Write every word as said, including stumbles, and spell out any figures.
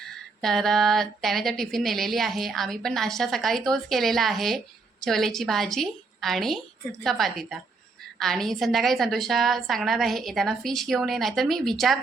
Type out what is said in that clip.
तर अ, त्याने तर टिफिन नेलेली आहे. आम्ही पण नाश्ता सकाळी तोच केलेला आहे, छोलेची भाजी आणि चपातीचा. आणि संध्याकाळी संतोषा सांगणार आहे येताना फिश घेऊन ये, नाहीतर मी विचार.